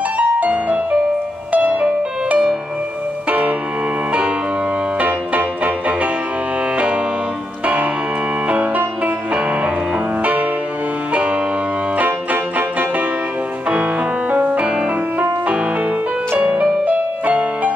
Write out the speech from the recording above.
(no speech)